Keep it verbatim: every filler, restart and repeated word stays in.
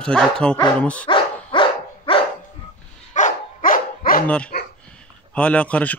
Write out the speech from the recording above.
Yumurtacı tavuklarımız. Onlar hala karışık.